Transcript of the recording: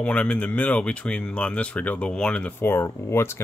When I'm in the middle between, on this radio, the 1 and the 4, what's going